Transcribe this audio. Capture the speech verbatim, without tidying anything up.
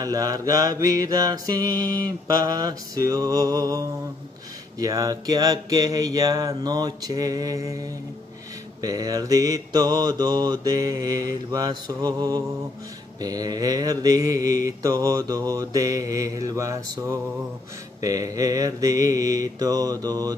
Larga vida sin pasión, ya que aquella noche perdí todo del vaso, perdí todo del vaso, perdí todo.